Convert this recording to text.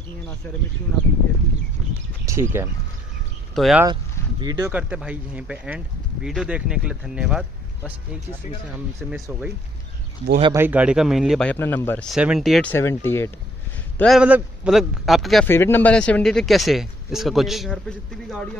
नहीं है ना सेरेमिक की ना PPF की। ठीक है, तो यार वीडियो करते भाई यहीं पे एंड। वीडियो देखने के लिए धन्यवाद। बस एक चीज़ हमसे मिस हो गई, वो है भाई गाड़ी का मेनली भाई अपना नंबर 7878। तो यार मतलब आपका क्या फेवरेट नंबर है 78, कैसे इसका कुछ? मेरे घर पे जितनी भी गाड़ी।